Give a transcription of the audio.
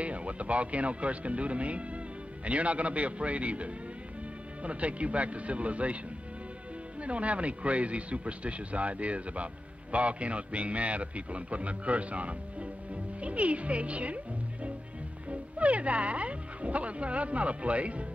Or what the volcano curse can do to me. And you're not going to be afraid either. I'm going to take you back to civilization. They don't have any crazy, superstitious ideas about volcanoes being mad at people and putting a curse on them. Civilization? Where's that? Well, that's not a place.